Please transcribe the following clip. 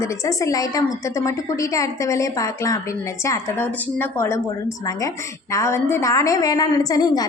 வந்துடுச்சா. சரி லைட்டாக முத்தத்தை மட்டும் கூட்டிகிட்டு அடுத்த வேலையை பார்க்கலாம் அப்படின்னு நினச்சேன். அடுத்ததாக ஒரு சின்ன கோலம் போடணும்னு சொன்னாங்க. நான் வந்து நானே வேணாம்னு நினச்சேன்னு எங்கள்.